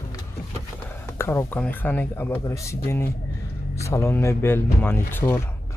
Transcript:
Коробка механик, обогрев сидений, салон мебел, монитор.